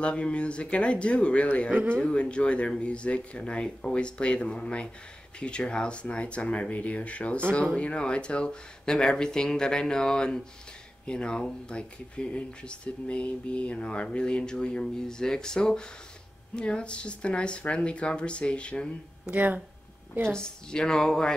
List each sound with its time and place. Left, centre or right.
0.0 s speech: left
1.7 s speech: right
2.0 s speech: centre
19.3 s speech: right
20.2 s speech: centre